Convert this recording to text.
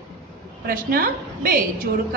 પ્રશ્ન 2, જોડકા.